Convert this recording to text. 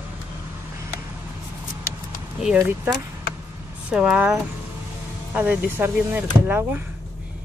Y ahorita se va a deslizar bien el agua.